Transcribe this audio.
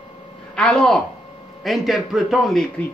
Alors, interprétons l'écriture.